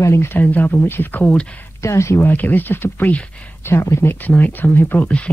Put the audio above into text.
Rolling Stones album, which is called Dirty Work. It was just a brief chat with Mick tonight, who brought the